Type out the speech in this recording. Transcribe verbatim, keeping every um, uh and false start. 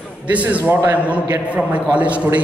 This is what I am going to get from my college today.